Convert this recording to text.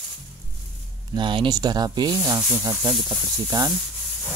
Nah, ini sudah rapi, langsung saja kita bersihkan.